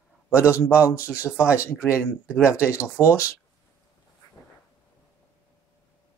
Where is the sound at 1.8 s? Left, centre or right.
Left.